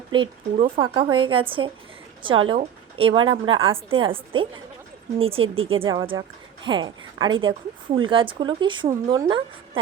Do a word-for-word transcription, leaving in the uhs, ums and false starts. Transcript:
Plate পুরো ফাঁকা হয়ে গেছে। চলো এবার আমরা আস্তে আস্তে নিচের দিকে যাওয়া যাক। হ্যাঁ, আর এই দেখো ফুল গাছগুলো কি সুন্দর না?